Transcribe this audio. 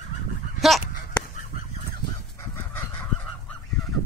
Ha!